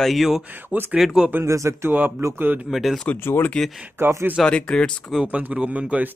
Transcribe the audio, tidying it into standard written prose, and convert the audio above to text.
चाहिए हो उस क्रेट को ओपन कर सकते हो। आप लोग मेडल्स को जोड़ के काफ़ी सारे क्रेट्स को ओपन करो, उनका।